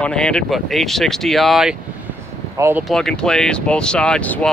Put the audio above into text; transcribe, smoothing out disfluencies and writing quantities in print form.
One-handed, but H60i, all the plug and plays, both sides as well.